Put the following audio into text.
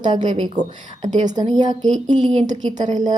ಗೊತ್ತಾಗಲೇಬೇಕು. ಆ ದೇವಸ್ಥಾನ ಯಾಕೆ ಇಲ್ಲಿ ಎಂತಕ್ಕೆ ಈ ಥರ ಎಲ್ಲ.